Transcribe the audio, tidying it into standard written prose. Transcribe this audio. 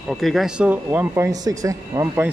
Okay guys, so 1.6 eh, 1.